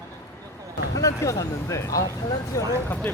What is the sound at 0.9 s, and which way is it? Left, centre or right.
Speech, left.